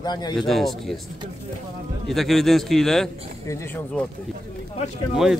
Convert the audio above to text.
Wiedeński jest. I takie wiedeńskie ile? 50 zł. Moi